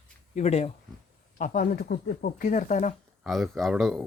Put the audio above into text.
ഇവിടെയോ? അപ്പോൾ എന്നിട്ട് കുത്തി പൊക്കി നിർത്താനോ? അത് അവിടെ.